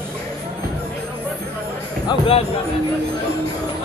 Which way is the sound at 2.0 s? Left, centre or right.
Left.